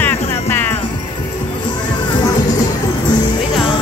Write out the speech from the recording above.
Talking about. We gone.